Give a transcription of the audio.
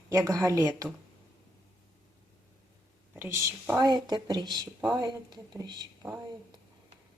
Як галету. Прищипаєте, прищипаєте, прищипаєте.